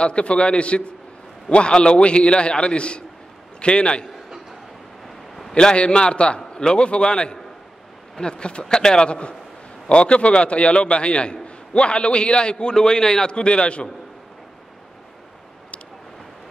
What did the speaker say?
Aad ka fogaanaysid wax alla wixii Ilaahay caradiisi keenay, Ilaahay maarta loogu fogaanay, inaad ka dheeraato oo ka fogaato ayaa loo baahan yahay. Wax alla wixii Ilaahay kuu dhowaynaya inaad ku dadaasho.